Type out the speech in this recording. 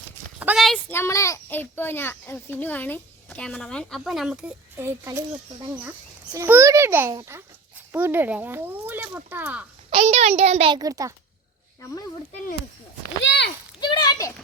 അപ്പൊ ഗൈസ്, നമ്മളെ ഇപ്പോൾ ഞാൻ ഫിനു ആണ് ക്യാമറമാൻ. അപ്പൊ നമുക്ക് കളി തുടങ്ങാം. സ്പീഡ്. സ്പീഡ്. പോലെ പൊട്ടാ. എന്റെ വണ്ടി ഞാൻ ബാക്ക് എടുത്താ. നമ്മൾ ഇവിടെ തന്നെ നിൽക്കുന്നു. ഇവിടെ കാട്ടെ.